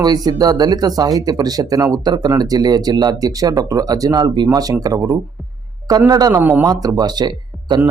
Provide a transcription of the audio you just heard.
ವಹಿಸಿದ್ದ ದಲಿತ ಸಾಹಿತ್ಯ ಪರಿಷತ್ತಿನ ಉತ್ತರ ಕನ್ನಡ ಜಿಲ್ಲೆಯ ಜಿಲ್ಲಾಧ್ಯಕ್ಷ ಡಾಕ್ಟರ್ ಅಜನಾಳ್ ಭೀಮಾಶಂಕರ್ ಅವರು, ಕನ್ನಡ ನಮ್ಮ ಮಾತೃಭಾಷೆ. ಕನ್ನಡ.